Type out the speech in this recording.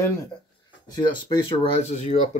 See that spacer rises you up.